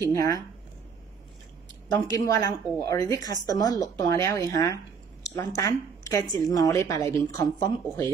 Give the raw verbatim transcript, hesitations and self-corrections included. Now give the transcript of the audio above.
品哈，当今我人有 already customer 落单了的哈，咱等过一两礼拜内面 confirm 有货。